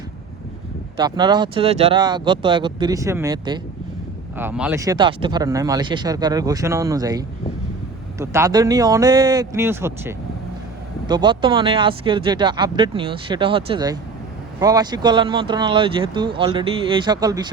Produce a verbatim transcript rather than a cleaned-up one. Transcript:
তো আপনারা হচ্ছে যে যারা গত একত্রিশে মেতে মালয়েশিয়াতে আসতে পারেন নাই মালয়েশিয়া সরকারের ঘোষণা অনুযায়ী, তো তাদের নিয়ে অনেক নিউজ হচ্ছে। তো বর্তমানে আজকের যেটা আপডেট নিউজ সেটা হচ্ছে যাই প্রবাসী কল্যাণ মন্ত্রণালয় যেহেতু অলরেডি এই সকল বিষয়।